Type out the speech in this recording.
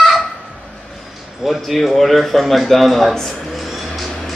What do you order from McDonald's?